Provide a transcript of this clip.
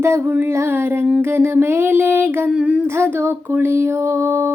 ಅಂದವುಳ್ಳ ರಂಗನ ಮೇಲೆ ಗಂಧದೋ ಕುಳಿಯೋ.